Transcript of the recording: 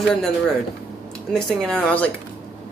Running down the road. And next thing you know, I was like,